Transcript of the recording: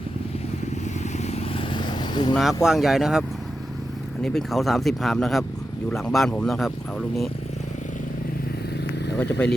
ทุ่งนากว้างใหญ่นะครับ อันนี้เป็นเขา30หาบนะครับ อยู่หลังบ้านผมนะครับ เขาลูกนี้ แล้วก็จะไป